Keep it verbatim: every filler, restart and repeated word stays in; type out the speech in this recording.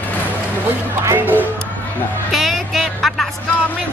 វិញគឺផ្អែម គេគេអត់ដាក់ស្ករមែន។